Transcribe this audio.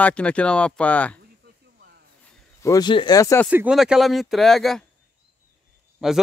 Máquina aqui na Amapá. Hoje, essa é a segunda que ela me entrega. Mas